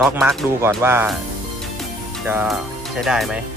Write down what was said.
ลอง mark ดูก่อนว่า จะใช้ได้ไหม